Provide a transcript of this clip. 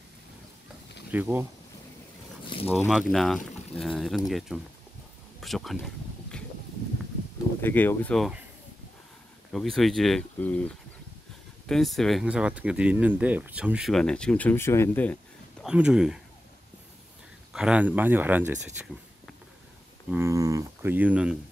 그리고 뭐 음악이나 예, 이런 게 좀 부족하네요. 오케이. 그리고 되게 여기서 이제 그 댄스 행사 같은 게 있는데 점심시간에, 지금 점심시간인데 너무 조용해. 많이 가라앉아 있어요 지금. 그 이유는.